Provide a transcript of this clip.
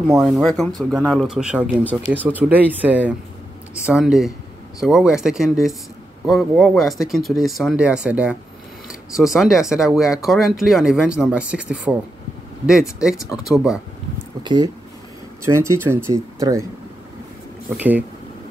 Good morning, welcome to Ghana Lotto Show Games. Okay, so today is Sunday. So what we are staking today is Sunday Aseda. So Sunday Aseda, we are currently on event number 64, date 8th October, okay, 2023. Okay.